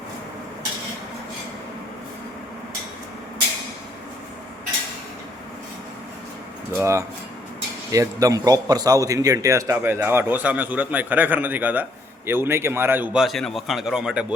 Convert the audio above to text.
જો આ એકદમ proper south Indian test આપે છે. આવા ઢોસા મેં સુરતમાં ખરેખર નથી ખાધા. એવું નહીં કે મહારાજ ઊભા છે ને વખાણ કરવા માટે.